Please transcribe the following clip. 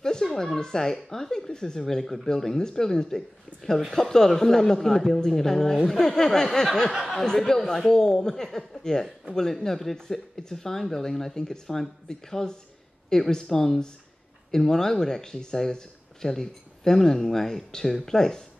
First of all, I want to say, I think this is a really good building. This building is big. Copped a lot of I'm not knocking the building at all. It's the built form. Yeah, well, no, but it's a fine building, and I think it's fine because it responds in what I would actually say is a fairly feminine way to place.